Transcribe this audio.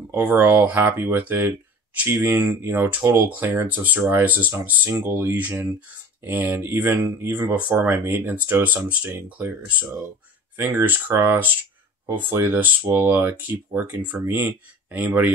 Overall, happy with it. Achieving, total clearance of psoriasis, not a single lesion. And even before my maintenance dose, I'm staying clear. So fingers crossed. Hopefully this will keep working for me. Anybody